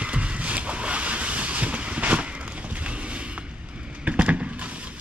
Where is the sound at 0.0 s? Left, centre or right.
Right.